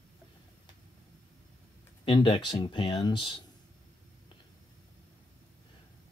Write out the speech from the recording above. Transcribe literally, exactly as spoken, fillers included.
Indexing pins.